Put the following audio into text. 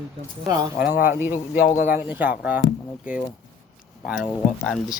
Walang, di ako gagamit ng chakra. Manood kayo. Paano.